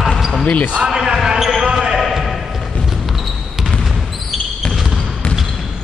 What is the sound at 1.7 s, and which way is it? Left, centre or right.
Basketball bounce, centre.